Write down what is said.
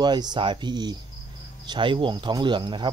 ด้วยสาย PE ใช้ห่วงทองเหลืองนะครับ